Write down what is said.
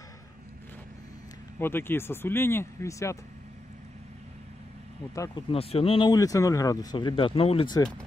Вот такие сосулени висят. Вот так вот у нас все. Ну, на улице 0 градусов, ребят. На улице